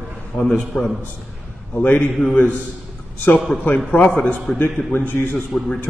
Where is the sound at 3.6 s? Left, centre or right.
Left.